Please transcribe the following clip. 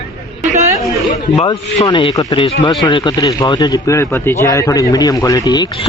231, 231 ભાવ છે. જે પીળી પત્તી છે, આ થોડીક મીડિયમ ક્વોલિટી. 100.